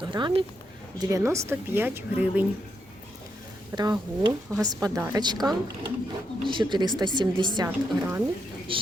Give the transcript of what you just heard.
Грамів 95 гривень. Рагу господарочка 470 грамів.